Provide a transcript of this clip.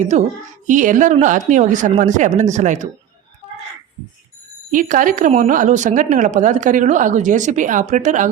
ಇದ್ದು, ಈ ಎಲ್ಲರನ್ನು ಆತ್ಮೀಯವಾಗಿ ಸನ್ಮಾನಿಸಿ ಅಭಿನಂದಿಸಲಾಯಿತು. ಈ ಕಾರ್ಯಕ್ರಮವನ್ನು ಹಲವು ಸಂಘಟನೆಗಳ ಪದಾಧಿಕಾರಿಗಳು ಹಾಗೂ ಜೆಸಿಬಿ ಆಪರೇಟರ್ ಹಾಗೂ.